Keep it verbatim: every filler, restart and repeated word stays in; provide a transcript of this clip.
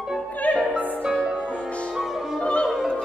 Geist.